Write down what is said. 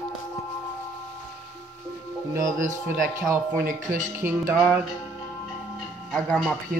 You know this for that California Kush King dog. I got my